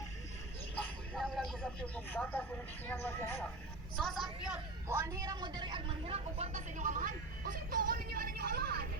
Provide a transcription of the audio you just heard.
Kinahanglan ko sa Apyot kung gatas ko kinahanglan siya anak. So sa Apyot, kuanhira mo diri ag manghiram og kwarta sa inyong amahan. Unsay tuon ninyo ani inyong amahan?